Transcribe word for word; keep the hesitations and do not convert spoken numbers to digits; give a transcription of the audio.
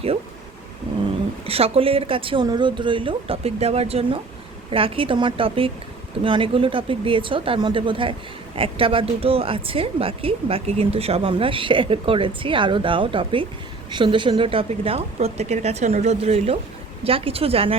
You. সকলের কাছে অনুরোধ রইল টপিক দেওয়ার জন্য। রাখি, তোমার টপিক, তুমি অনেকগুলো টপিক দিয়েছো, তার মধ্যে বোধহয় একটা বা দুটো আছে বাকি, বাকি কিন্তু সব আমরা শেয়ার করেছি। আরও দাও টপিক, সুন্দর সুন্দর টপিক দাও। প্রত্যেকের কাছে অনুরোধ রইল, যা কিছু জানার।